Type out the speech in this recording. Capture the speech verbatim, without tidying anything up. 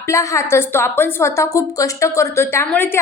आपला हात असतो. आपण स्वतः खूप कष्ट करतो, त्यामुळे ती.